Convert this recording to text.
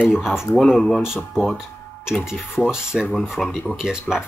You have one-on-one support 24/7 from the OKX platform.